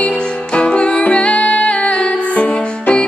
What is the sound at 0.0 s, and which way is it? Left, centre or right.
Music, centre.